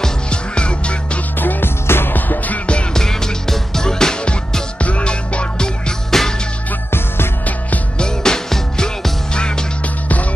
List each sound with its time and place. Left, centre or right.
0.3 s music: left
1.4 s music: left
1.9 s music: left
2.1 s music: left
2.7 s music: left
3.0 s music: centre
4.7 s music: left
6.0 s music: centre
8.0 s music: centre